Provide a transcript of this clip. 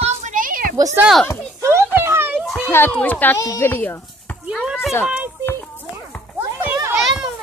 What's up? I have to restart the video. What's up?